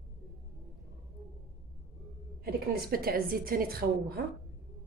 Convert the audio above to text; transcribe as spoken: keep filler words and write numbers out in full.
هذيك النسبة تاع الزيت تاني تخووها.